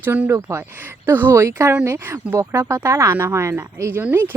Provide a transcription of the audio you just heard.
প্রচণ্ড ভয়। তো ওই কারণে বকরা পাতা আর আনা হয় না, এই জন্যই।